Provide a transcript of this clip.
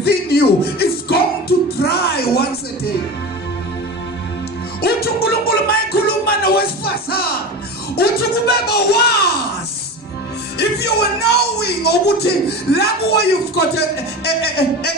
Within you is going to dry once a day. Uthi uNkulunkulu mayekhuluma nowesifazane, uthi kube bowazi, if you were knowing ukuthi la kuwe you've got a